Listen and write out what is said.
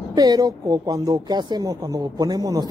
Pero cuando, ¿qué hacemos? Cuando ponemos nuestra